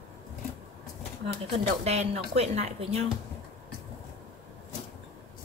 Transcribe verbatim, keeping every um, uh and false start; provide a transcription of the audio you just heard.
và cái phần đậu đen nó quyện lại với nhau.